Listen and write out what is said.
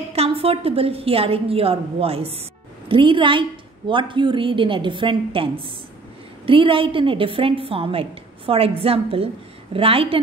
Get comfortable hearing your voice. Rewrite what you read in a different tense. Rewrite in a different format. For example, write an